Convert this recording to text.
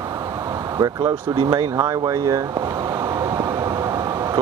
We're close to the main highway.